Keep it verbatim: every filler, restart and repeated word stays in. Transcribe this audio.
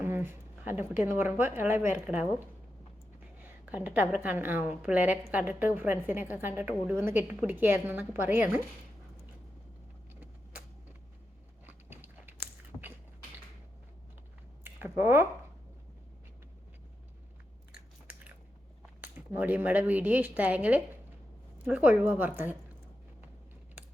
അന്നക്കുട്ടി എന്ന് പറയുമ്പോൾ ഇളയ പേരക്കിടാവും. കണ്ടിട്ട് അവരെ കൺ പിള്ളേരെയൊക്കെ കണ്ടിട്ട് ഫ്രണ്ട്സിനെയൊക്കെ കണ്ടിട്ട് ഓടി വന്ന് കെട്ടിപ്പിടിക്കുകയായിരുന്നു എന്നൊക്കെ പറയാണ്. അപ്പോൾ മോളിയമ്മയുടെ വീഡിയോ ഇഷ്ടമായെങ്കിൽ നിങ്ങൾ കൊഴുവ വറുത്തത്.